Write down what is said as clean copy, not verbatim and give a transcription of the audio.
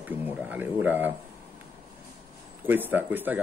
Più morale. Ora questa